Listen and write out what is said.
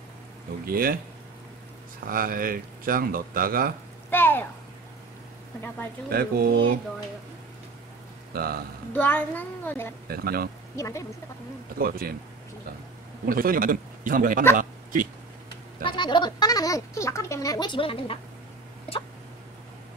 여기에 살짝 넣었다가 빼요. 그래가지고 빼고. 여기에 넣어요. 자, 넣는 거 내가 네, 잠깐만요. 이게 만들면 무슨 것 같으면 자, 뜨거워요, 조심. 자, 이번에 저희 소연이가 만든 이상한 모양의 바나나와 키위. 자. 하지만 여러분, 바나나는 힘이 약하기 때문에 오래 집어넣으면 안 됩니다. 그쵸?